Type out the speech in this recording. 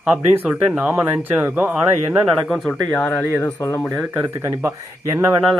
அப்படின்னு சொல்லிட்டு நாம நினைச்சுன்னு இருக்கோம். ஆனால் என்ன நடக்கும்னு சொல்லிட்டு யாராலையும் எதுவும் சொல்ல முடியாது. கருத்து கணிப்பா என்ன வேணாலும்.